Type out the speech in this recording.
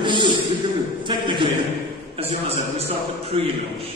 Technically, as Jonas said, we start the pre-launch.